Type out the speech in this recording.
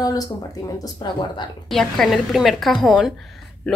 Los compartimentos para guardarlo. Y acá en el primer cajón